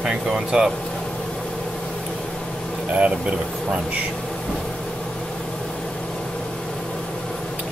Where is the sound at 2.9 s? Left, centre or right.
Right.